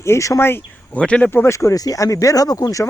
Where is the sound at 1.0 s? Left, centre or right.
Centre.